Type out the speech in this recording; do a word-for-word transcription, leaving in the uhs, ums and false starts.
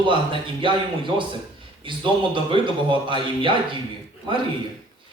Була на ім'я йому Йосип, із дому Давидового, а ім'я діві Марія.